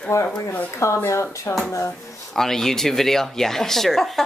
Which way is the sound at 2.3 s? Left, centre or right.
Centre.